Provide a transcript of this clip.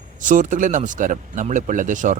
സുഹൃത്തുക്കളെ നമസ്കാരം. നമ്മളിപ്പോൾ ഉള്ളത്.